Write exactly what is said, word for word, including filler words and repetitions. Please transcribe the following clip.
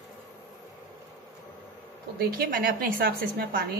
तो देखिए मैंने अपने हिसाब से इसमें पानी।